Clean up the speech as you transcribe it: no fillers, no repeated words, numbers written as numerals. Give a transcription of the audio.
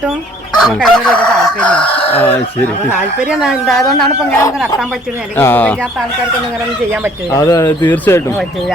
നമുക്ക് അതിനോട് വലിയ താല്പര്യം. ശരി. താല്പര്യം ഉണ്ടായതുകൊണ്ടാണ് ഇപ്പൊ ഇങ്ങനെ നമുക്ക് നടത്താൻ പറ്റുന്നത്. അല്ലെങ്കിൽ സുഖമില്ലാത്ത ആൾക്കാർക്കൊന്നും ഇങ്ങനെ ഒന്നും ചെയ്യാൻ പറ്റൂല. അതെ, തീർച്ചയായിട്ടും. പറ്റൂല.